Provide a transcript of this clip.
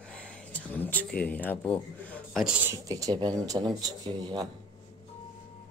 Canım çıkıyor ya bu acı çektikçe benim canım çıkıyor ya.